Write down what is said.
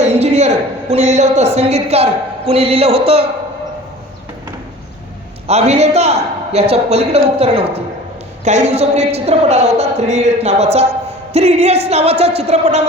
Engineer, कुणी लिहिलं होतं संगीतकार, कुणी लिहिलं होतं अभिनेता. याच्या पलीकडे उत्तर नव्हती. काही दिवसापूर्वी एक चित्रपट आला होता थ्री इडियट्स नावाचा. थ्री इडियट्स नावाच्या चित्रपटामध्ये.